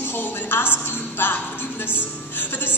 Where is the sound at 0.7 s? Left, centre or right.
Left.